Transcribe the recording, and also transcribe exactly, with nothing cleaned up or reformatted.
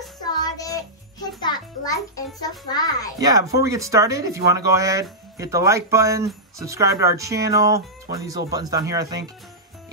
Started, hit that like and subscribe. Yeah, before we get started, if you wanna go ahead, hit the like button, subscribe to our channel. It's one of these little buttons down here, I think.